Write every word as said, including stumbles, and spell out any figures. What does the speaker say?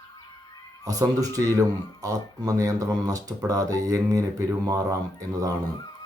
അസന്തുഷ്ടിയിലും ആത്മനിയന്ത്രണം നഷ്ടപ്പെടാതെ എങ്ങനെ പെരുമാറാം എന്നതാണ്.